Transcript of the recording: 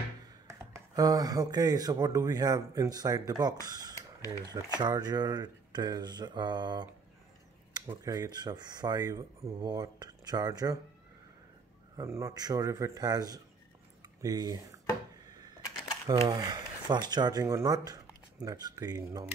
Okay, so what do we have inside the box? Is a charger. It is okay, it's a 5-watt charger. I'm not sure if it has the fast charging or not. That's the normal.